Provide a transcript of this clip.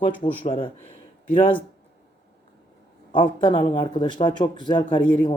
Koç burçları. Biraz alttan alın arkadaşlar. Çok güzel kariyerin.